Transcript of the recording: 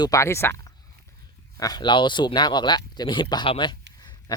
ดูปลาที่สระ อ่ะเราสูบน้ำออกแล้ว จะมีปลาไหม